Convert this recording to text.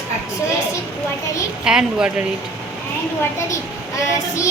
Sow a seed, water it. And water it. And water it. See.